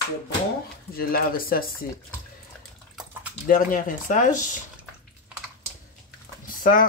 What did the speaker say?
C'est bon. Je lave ça, c'est dernier rinçage. Comme ça.